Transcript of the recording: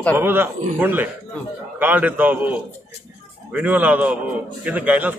ಬರೋದ ಕೂಡಲೇ ಕಾರ್ಡ್ ಇದ್ದವು, ರಿನ್ಯೂವಲ್ ಆದವು, ಇದು ಗೈಡ್ಲೈನ್ಸ್.